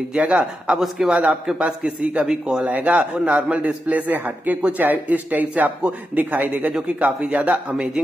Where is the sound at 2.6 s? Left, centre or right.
Right.